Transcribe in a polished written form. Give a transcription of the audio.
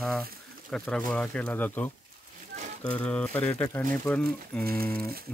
हा कचरा गोळा केला जातो. तर पर्यटकांनी पण.